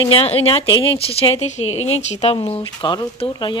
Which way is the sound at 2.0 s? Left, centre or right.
Left.